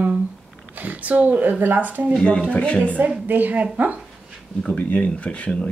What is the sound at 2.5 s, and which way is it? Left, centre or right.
Speech, left.